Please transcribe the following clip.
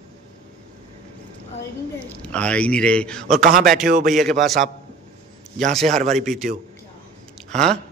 आ ही नहीं रहे। और कहाँ बैठे हो भैया के पास आप, जहाँ से हर बारी पीते हो? हाँ।